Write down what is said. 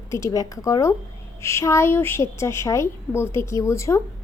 উক্তিটি ব্যাখ্যা করো। সাই ও স্বেচ্ছাসাই বলতে কী বোঝো?